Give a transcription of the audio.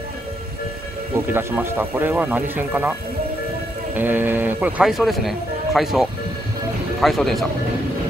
動き出しました。これは何線かな。これ回送ですね。回送電車。